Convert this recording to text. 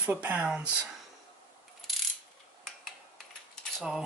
Foot-pounds. So.